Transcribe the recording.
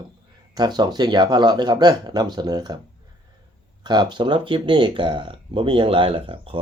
ทางช่องเสียงยาพาเลาะด้วยครับเด้อนำเสนอครับ ครับสำหรับคลิปนี้ก็บ่มีหยังหลายล่ะครับขอ